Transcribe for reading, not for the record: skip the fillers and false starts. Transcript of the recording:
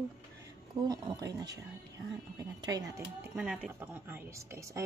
Kung okay na siya. Ayan, okay na. Try natin. Tikman natin pa kung ayos, guys.